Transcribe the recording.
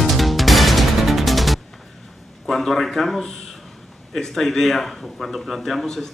Cuando arrancamos esta idea o cuando planteamos